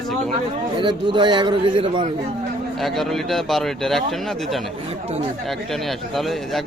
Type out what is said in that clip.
এটা দুধ হয় 11 কেজি, এটা 12 KG. 11 litre 12 litre, এক টানে না দুই টানে? এক টানে। এক টানে আসে। তাহলে এক।